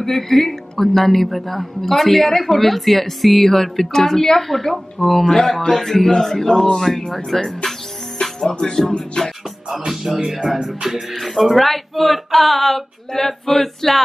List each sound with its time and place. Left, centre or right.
0.0 s speech: centre
5.3 s speech: centre
8.2 s music: centre
9.7 s music: centre
10.3 s speech: centre
10.6 s music: centre
11.1 s speech: centre